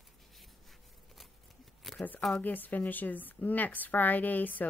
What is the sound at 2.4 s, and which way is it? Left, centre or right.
A woman's voice, left.